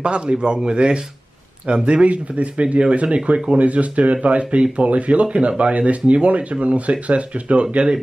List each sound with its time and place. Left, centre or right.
0.0 s speech: right